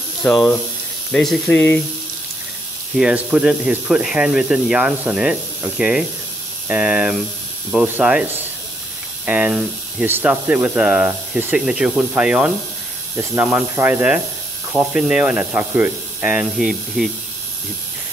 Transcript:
So basically, he's put handwritten yarns on it, okay, both sides, and he stuffed it with his signature Hun Payon. There's Naman Prai there, coffin nail and a takrut, and he.